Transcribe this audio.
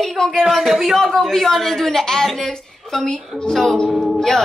He gonna get on there. We all gonna be on there doing the ad libs for me. So, yeah.